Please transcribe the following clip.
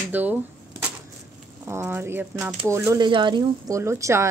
2, और ये अपना पोलो ले जा रही हूँ, पोलो 4।